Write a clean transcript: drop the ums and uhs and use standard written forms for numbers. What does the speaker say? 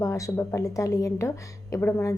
శుభ ఫలితాలు ఏంటో ఇప్పుడు మనం.